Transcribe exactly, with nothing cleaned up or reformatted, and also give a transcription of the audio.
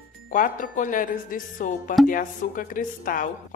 quatro colheres de sopa de açúcar cristal.